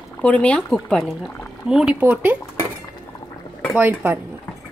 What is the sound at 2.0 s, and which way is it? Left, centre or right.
Speech, right.